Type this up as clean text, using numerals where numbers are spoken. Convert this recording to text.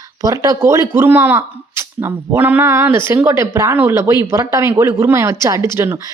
பரோட்டா கோழி குருமாவாம். நம்ம போனோம்னா அந்த செங்கோட்டை பிரானூரில் போய் புரோட்டாவையும் கோழி குருமாவை வச்சு அடிச்சுட்டு வரணும்.